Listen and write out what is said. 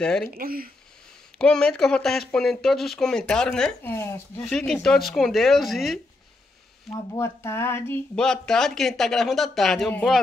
Comente que eu vou estar respondendo todos os comentários, né? É, se Deus quiser. Fiquem Todos com Deus e uma boa tarde. Boa tarde, que a gente tá gravando à tarde. É. Boa.